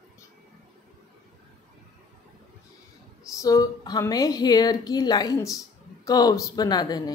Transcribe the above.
सो हमें हेयर की lines, curves बना देने।